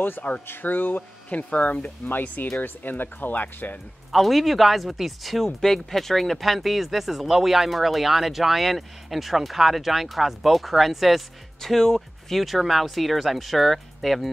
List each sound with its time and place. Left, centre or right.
0.5 s speech: left
4.1 s speech: centre